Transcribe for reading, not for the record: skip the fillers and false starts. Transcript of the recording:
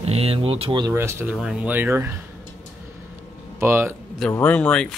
And we'll tour the rest of the room later. But the room rate